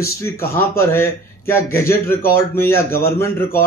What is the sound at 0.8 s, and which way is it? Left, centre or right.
Speech, centre.